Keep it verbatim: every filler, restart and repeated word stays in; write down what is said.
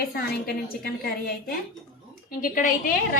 చేసాను ఇంకా నేను చికెన్ కర్రీ అయితే. ఇంక ఇక్కడైతే.